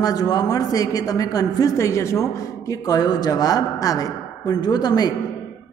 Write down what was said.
જોવા મળશે કે તમે કન્ફ્યુઝ થઈ જશો કે કયો જવાબ આવે. પણ જો તમે